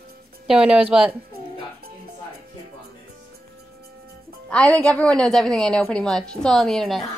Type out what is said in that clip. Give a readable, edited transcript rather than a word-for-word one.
No one knows what. You got inside tip on this. I think everyone knows everything I know pretty much. It's all on the internet.